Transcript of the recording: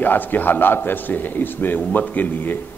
आज के हालात ऐसे हैं, इसमें उम्मत के लिए।